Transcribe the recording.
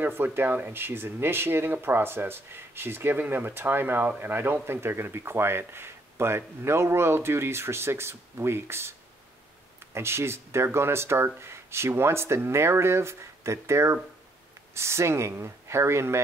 Her foot down, and she's initiating a process. She's giving them a timeout, and I don't think they're going to be quiet. But no royal duties for 6 weeks. And they're going to start, she wants the narrative that they're singing, Harry and